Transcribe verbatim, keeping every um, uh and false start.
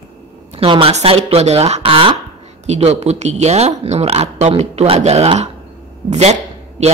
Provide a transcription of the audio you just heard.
Nomor massa itu adalah A di dua puluh tiga, nomor atom itu adalah Z. Ya.